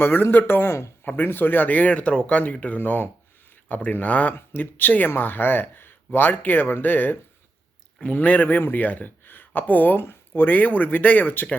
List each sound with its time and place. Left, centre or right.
0.0 s speech: left